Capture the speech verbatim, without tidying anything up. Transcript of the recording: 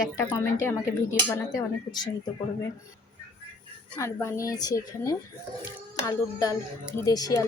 একটা কমেন্টে আমাকে ভিডিও বানাতে অনেক উৎসাহিত করবে। আর বানিয়েছি এখানে আলুর ডাল, দেশি আলু।